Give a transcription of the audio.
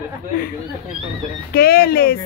Que él es.